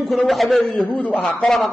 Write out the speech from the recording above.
Idinkuna waxay leeyihin yahuudu ahaa qolana.